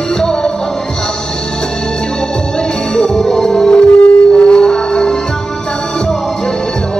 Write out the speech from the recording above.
Tô phân thầm vui buồn. Năm.